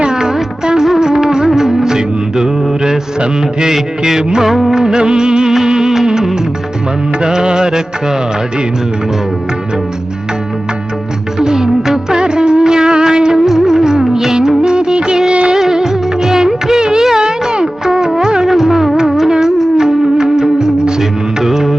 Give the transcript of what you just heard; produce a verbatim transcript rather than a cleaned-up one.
മോഹം. സിന്ദൂര സന്ധ്യയ്ക്ക് മൗനം, മന്ദാരക്കാടിനു മൗനം. എന്തു പറഞ്ഞാലും എന്നരികിൽ എൻ പ്രിയനെപ്പോഴും മൗനം. സിന്ദൂര.